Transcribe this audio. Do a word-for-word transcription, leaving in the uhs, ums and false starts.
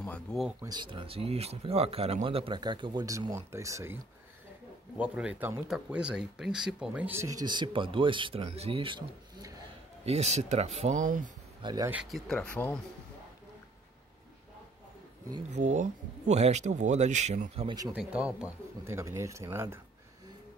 Transformador com esses transistores. Falei, ó, cara, manda pra cá que eu vou desmontar isso aí. Vou aproveitar muita coisa aí, principalmente esses dissipadores, esses transistores, esse trafão, aliás, que trafão. E vou, o resto eu vou dar destino. Realmente não tem tampa, não tem gabinete, não tem nada.